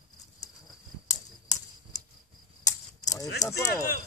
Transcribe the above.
Elle est sympa, ouais.